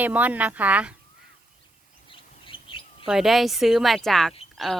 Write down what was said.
มอนนะคะ ปอยได้ซื้อมาจาก